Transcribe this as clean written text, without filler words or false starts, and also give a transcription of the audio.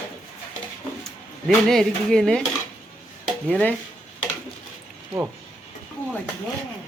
নে নে, এদিক দিকে নে, নিয়ে নে। ও।